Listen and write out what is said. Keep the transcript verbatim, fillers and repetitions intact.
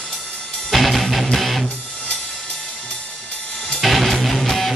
(no speech)